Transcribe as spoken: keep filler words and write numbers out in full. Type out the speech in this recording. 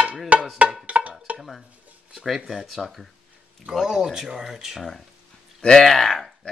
Get rid of those naked spots. Come on. Scrape that sucker. Go, George. All right. There.